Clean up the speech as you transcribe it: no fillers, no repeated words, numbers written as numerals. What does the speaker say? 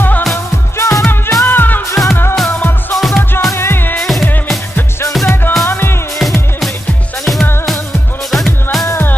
Canım canım canım, al solda canımı, döksen de kanımı, seni ben unutabilmem.